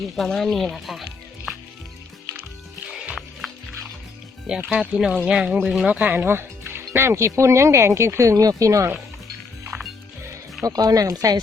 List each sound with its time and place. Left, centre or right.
0.2 s speech: centre
2.8 s music: centre
4.4 s speech: centre
6.2 s speech: right
10.6 s speech: right